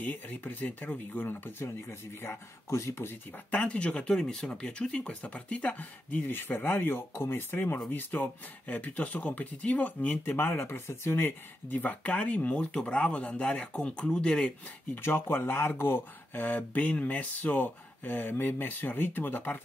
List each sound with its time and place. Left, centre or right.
0.0 s speech: left
3.5 s speech: left
6.2 s speech: left
7.9 s speech: left; by 14.5 s centre
15.0 s speech: left
16.3 s speech: left